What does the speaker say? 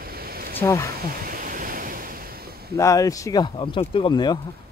자, 날씨가 엄청 뜨겁네요.